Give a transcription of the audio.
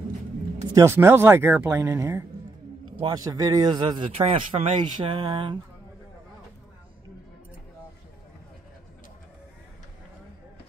Still smells like airplane in here. Watch the videos of the transformation.